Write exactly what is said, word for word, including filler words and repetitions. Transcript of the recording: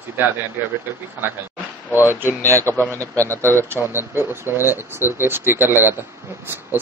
सीधे आधे घंटे का वेट करके खाना खाएंगे। और जो नया कपड़ा मैंने पहना था रक्षाबंधन पे, उसमें मैंने एक्सेल का स्टिकर लगा था।